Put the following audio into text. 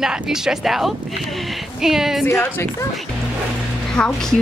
Not be stressed out. And see how it shakes out. How cute.